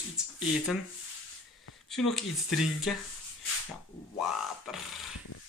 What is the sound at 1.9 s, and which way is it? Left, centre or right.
Speech, centre.